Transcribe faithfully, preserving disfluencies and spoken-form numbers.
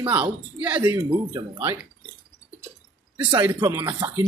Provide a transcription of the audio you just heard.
Out. Yeah, they removed them, alright. Decided to put them on the fucking